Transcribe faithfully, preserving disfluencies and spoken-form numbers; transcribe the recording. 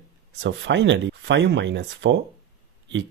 So finally, five minus four.